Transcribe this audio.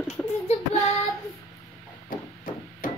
The Bobs.